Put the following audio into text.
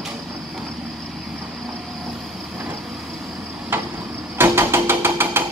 (no speech)